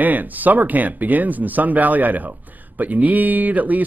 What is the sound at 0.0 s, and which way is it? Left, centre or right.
Speech, right.